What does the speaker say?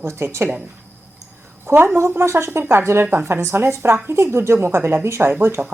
উপস্থিত ছিলেন। খোয়াই মহকুমা শাসকের কার্যালয়ের কনফারেন্স হলে আজ প্রাকৃতিক দুর্যোগ মোকাবেলা বিষয়ে বৈঠক।